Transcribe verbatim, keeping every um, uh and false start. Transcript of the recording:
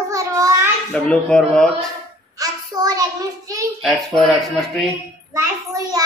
For watch. W for watch. X for Xmas tree. X for Xmas tree. Y for.